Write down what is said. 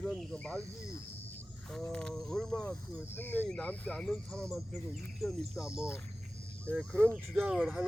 이런 그 말기 얼마 그 생명이 남지 않은 사람한테도 이점이 있다 뭐 예, 그런 주장을 하는.